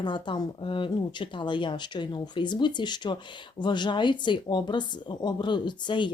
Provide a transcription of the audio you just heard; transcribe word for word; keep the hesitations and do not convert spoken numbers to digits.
Там, ну, читала я щойно у Фейсбуці, що вважають цей образ, образ цей.